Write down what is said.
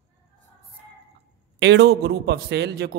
اهڙو group of cell جيڪو.